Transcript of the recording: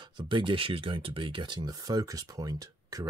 The big issue is going to be getting the focus point correct.